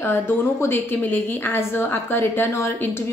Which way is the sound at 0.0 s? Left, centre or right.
Left.